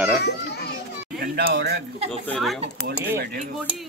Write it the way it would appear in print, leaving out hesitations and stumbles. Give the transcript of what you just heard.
ठंडा हो रहा है दोस्तों, ये देखो खोल के बैठे।